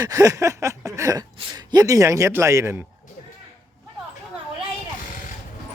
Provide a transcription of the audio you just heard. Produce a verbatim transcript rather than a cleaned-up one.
เฮ็ดอีหยังเฮ็ดไรนั่น มันออกคือเงาไล่น่ะ